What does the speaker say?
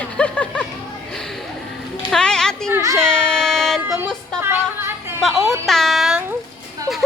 Hi, Ating Jen! Kumusta pa? Pautang!